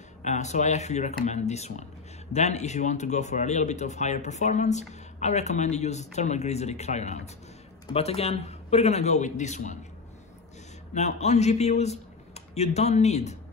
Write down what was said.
So I actually recommend this one. Then if you want to go for a little bit of higher performance, I recommend you use Thermal Grizzly Kryonaut. But again, we're gonna go with this one. Now on GPUs, you don't need